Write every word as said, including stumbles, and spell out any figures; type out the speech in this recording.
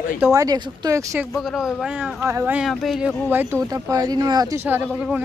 तो भाई देख सकते हो एक से एक बकरा है भाई यहाँ आया भाई यहाँ पे। देखो भाई तोता पारी में आती सारे बकरों।